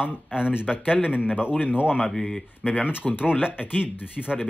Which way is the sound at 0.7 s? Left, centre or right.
Centre.